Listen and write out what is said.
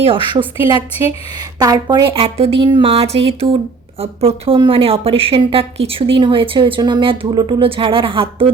অস্বস্তি লাগছে। তারপরে এতদিন মা যেহেতু প্রথম মানে অপারেশনটা কিছুদিন হয়েছে, ওই জন্য আমি আর ধুলো টুলো ঝাড়ার হাতও।